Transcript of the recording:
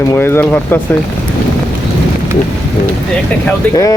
ময়ে জাল পাততাছে। একটা খেয়াল।